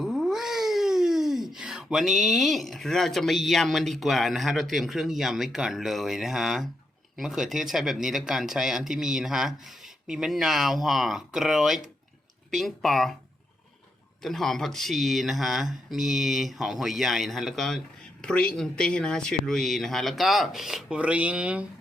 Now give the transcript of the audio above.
วันนี้เราจะมายำกันดีกว่านะฮะ เราเตรียมเครื่องยำไว้ก่อนเลยนะฮะ มะเขือเทศใช้แบบนี้และการใช้อันที่มีนะฮะ มีมะนาวห่อกรอย ปิ้งปอ ต้นหอมผักชีนะฮะ มีหอมหัวใหญ่นะฮะ แล้วก็พริกเต้นะฮะชิลีนะฮะ แล้วก็ ริง